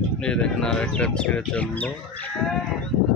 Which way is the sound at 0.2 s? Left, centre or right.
Centre.